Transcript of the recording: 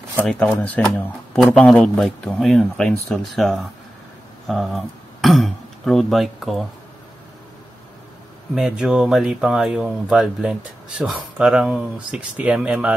Pakita ko lang sa inyo. Puro pang road bike to. Ayun, naka-install sa road bike ko. Medyo mali pa nga yung valve length. So, parang 60 mm.